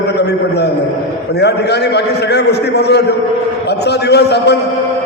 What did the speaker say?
कमी पडणार नाही. पण या ठिकाणी बाकी सगळ्या गोष्टी बाजूला ठेवू. आजचा दिवस आपण.